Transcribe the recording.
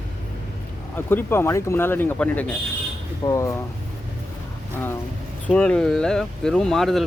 குறிப்பாக மழைக்கு முன்னால் நீங்கள் பண்ணிவிடுங்க. இப்போது சூழலில் பெரும் மாறுதல்.